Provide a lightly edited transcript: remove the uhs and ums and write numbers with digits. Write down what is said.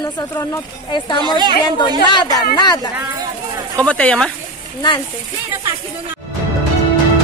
Nosotros no estamos viendo nada, nada. ¿Cómo te llamas? Nancy.